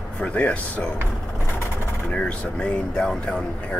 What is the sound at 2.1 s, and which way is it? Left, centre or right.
Speech, centre.